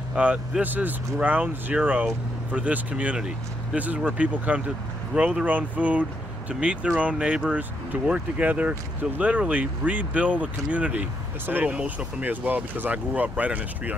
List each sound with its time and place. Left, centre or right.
0.1 s speech: centre